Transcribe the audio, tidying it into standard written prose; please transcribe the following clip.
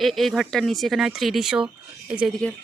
এই ঘরটার নিচে এখানে হয় 3D show. এই যে এদিকে।